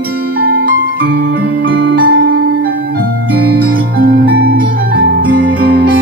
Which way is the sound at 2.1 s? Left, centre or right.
Right.